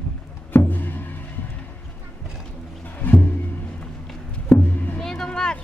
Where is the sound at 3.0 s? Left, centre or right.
Left.